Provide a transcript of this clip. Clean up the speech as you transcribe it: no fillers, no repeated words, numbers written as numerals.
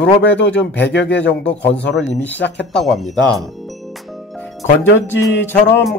유럽에도 좀 100여 개 정도 건설을 이미 시작했다고 합니다. 건전지처럼